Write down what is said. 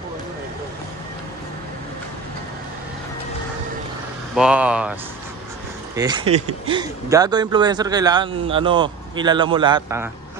Boss. Gago influencer, kailangan ano, kilala mo lahat ha.